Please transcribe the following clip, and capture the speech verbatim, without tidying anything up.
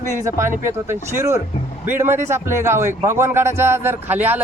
विहिरीचं पाणी पित होतं. शिरूर बीडमध्येच आपलं हे गाव आहे. भगवानगडाच्या जर खाली आलं.